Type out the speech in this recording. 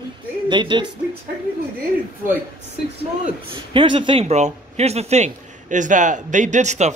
They did. We technically dated for like 6 months. Here's the thing, bro. Here's the thing, is that they did stuff.